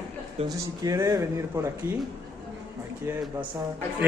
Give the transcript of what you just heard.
Entonces, si quiere venir por aquí, aquí hay bazar.